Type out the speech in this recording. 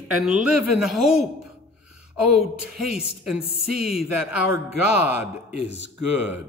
And live in hope. Oh, taste and see that our God is good.